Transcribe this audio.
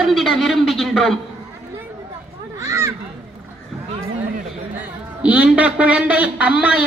விரும்புகின்றோம். ஈன்ற குழந்தை அம்மா.